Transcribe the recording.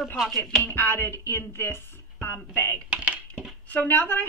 Pocket being added in this bag. So now that I